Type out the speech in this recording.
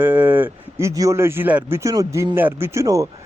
ideolojiler, bütün o dinler, bütün o